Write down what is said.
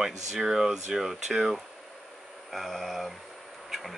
0.002. Which one